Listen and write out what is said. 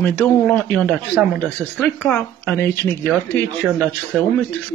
Mi dulo i onda ću samo da se slikam, a neću nigdje otići, onda ću se umiti.